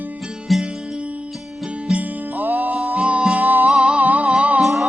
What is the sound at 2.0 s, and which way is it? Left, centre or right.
Music, right.